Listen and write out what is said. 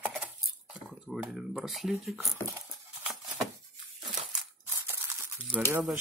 Так вот выглядит браслетик. Зарядочка.